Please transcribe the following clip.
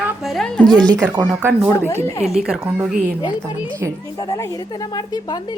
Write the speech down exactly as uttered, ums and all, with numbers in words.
ಎಲ್ಲಿ ಕರ್ಕೊಂಡು ಹೋಗ ನೋಡ್ಬೇಕಿಲ್ಲ, ಎಲ್ಲಿ ಕರ್ಕೊಂಡೋಗಿ ಏನು ಮಾಡ್ತಾನಂತ ಹೇಳಿ. ಇಂಥದೆಲ್ಲ ಹಿರಿತನ ಮಾಡ್ತಿ ಬಂದಿಲ್ಲ.